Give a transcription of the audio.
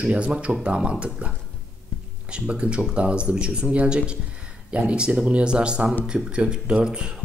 Şunu yazmak çok daha mantıklı. Şimdi bakın çok daha hızlı bir çözüm gelecek. Yani x yerine bunu yazarsam küp kök 4.